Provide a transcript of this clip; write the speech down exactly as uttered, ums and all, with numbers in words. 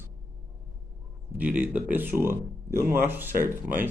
Direito da pessoa. Eu não acho certo, mas...